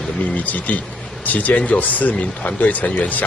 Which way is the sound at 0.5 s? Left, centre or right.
Left.